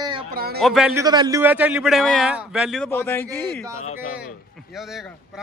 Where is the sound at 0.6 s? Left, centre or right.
Centre.